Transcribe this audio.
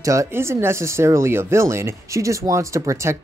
Isn't necessarily a villain, she just wants to protect